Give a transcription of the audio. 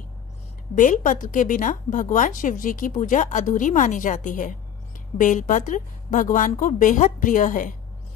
बेलपत्र के बिना भगवान शिव जी की पूजा अधूरी मानी जाती है। बेलपत्र भगवान को बेहद प्रिय है।